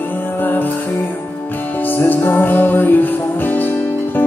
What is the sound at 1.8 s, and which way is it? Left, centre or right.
Music, left.